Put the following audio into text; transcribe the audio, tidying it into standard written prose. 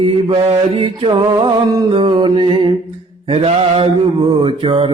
বারি চন্দনে রাখবো।